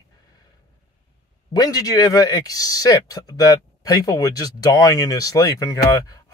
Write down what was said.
When did you ever accept that people were just dying in their sleep and go,